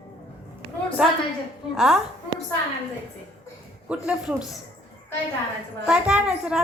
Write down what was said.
Fruits आणायचे. आ? Fruits आणायला जायचे. कुठले फ्रुट्स? काय काय आणायचं? काय काय आणायचं?